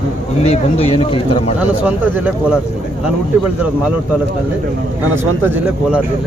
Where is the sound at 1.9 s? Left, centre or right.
Centre.